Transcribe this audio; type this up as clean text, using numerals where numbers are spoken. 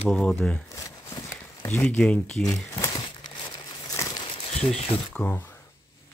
Wody, dźwigieńki, wszyściutko.